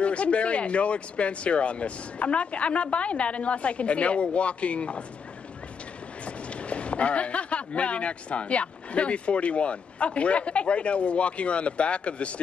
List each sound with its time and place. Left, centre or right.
0.0 s speech: left
6.2 s speech: left